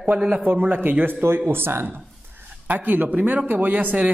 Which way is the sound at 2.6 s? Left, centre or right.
Right.